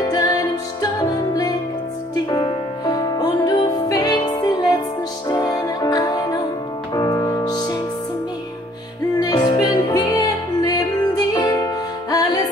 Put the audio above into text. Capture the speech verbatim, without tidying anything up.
Deinem stummen Blick zu dir. Und du fängst die letzten Sterne ein und schenkst sie mir. Und ich bin hier neben dir. Alles.